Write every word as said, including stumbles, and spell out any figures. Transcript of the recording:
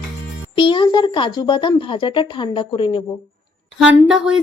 পেঁয়াজ আর কাজু বাদাম ভাজাটা ঠান্ডা করে নেব। ঠান্ডা হয়ে।